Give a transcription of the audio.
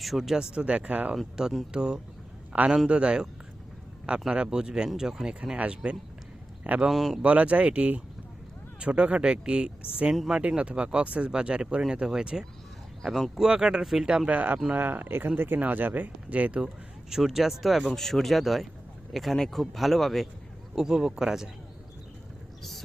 সূর্যাস্ত দেখা অত্যন্ত আনন্দদায়ক, আপনারা বুঝবেন যখন এখানে আসবেন। এবং বলা যায় এটি ছোটোখাটো একটি সেন্ট মার্টিন অথবা কক্স বাজারে পরিণত হয়েছে। এবং কুয়াকাটার ফিলটা আপনারা এখান থেকে নেওয়া যাবে, যেহেতু সূর্যাস্ত এবং সূর্যোদয় এখানে খুব ভালোভাবে উপভোগ করা যায়।